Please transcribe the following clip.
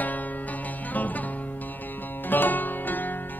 (no speech)